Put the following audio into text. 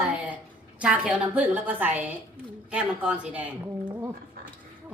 ชาเขียวน้ำผึ้งแล้วก็ใส่แก้วมังกรสีแดง โอ้โห